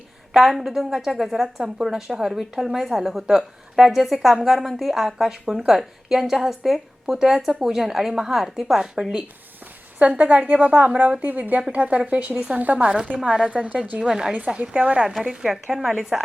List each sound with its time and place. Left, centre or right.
0.3 s a woman's voice: centre
10.0 s speech: right
13.2 s a woman's voice: right
14.1 s a woman's voice: centre
14.6 s speech: right
15.0 s a woman's voice: centre